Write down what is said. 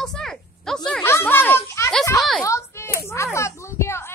No, sir. No, sir. That's mine. That's mine. I caught bluegill.